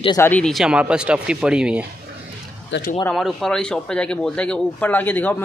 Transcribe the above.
ये सारी नीचे हमारे पास स्टफ़ की पड़ी हुई है। कस्टमर हमारे ऊपर वाली शॉप पे जाके बोलता है कि ऊपर ला के दिखाओ।